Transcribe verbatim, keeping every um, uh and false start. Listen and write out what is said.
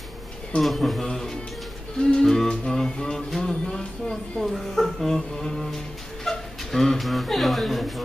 I know what it is.